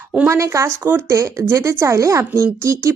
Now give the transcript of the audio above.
ওমানে কাজ করতে যেতে চাইলে আপনি কি কি